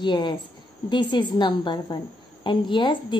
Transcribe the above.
Yes, this is number 1. And yes, this